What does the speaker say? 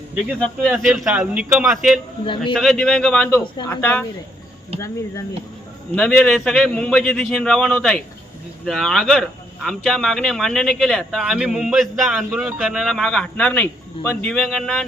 जगदीश सप्तवे असेल, निकम असेल, सगळे दिव्यांग बांधव आता जमीर जमीर नवीर हे सगळे मुंबईच्या दिशेने रवाना होत आहे. अगर आमच्या मागण्या मान्य नाही केल्या तर आम्ही मुंबईत सुद्धा आंदोलन करण्याला मागं हटणार नाही. पण दिव्यांगांना.